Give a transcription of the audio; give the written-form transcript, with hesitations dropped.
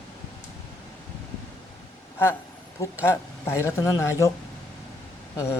พระพุทธไตรรัตนนายก